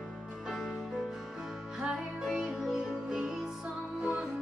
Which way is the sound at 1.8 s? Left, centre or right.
Centre.